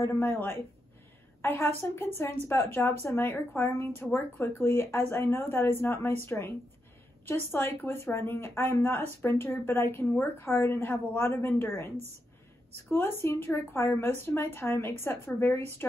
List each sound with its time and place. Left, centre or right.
0.0 s speech: left
12.9 s speech: left